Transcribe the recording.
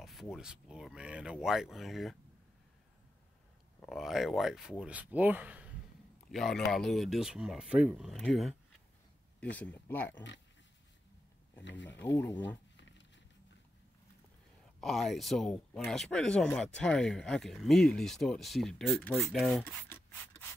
Ford Explorer, man. The white one here. All right, white Ford Explorer. Y'all know I love this one, my favorite one here. This in the black one. And then the older one. All right, so when I spray this on my tire, I can immediately start to see the dirt break down.